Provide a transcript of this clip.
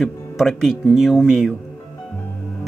Пропеть не умею.